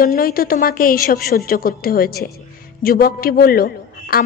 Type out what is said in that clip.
জন্যই তো তোমাকে এইসব সহ্য করতে হয়েছে। যুবকটি বলল,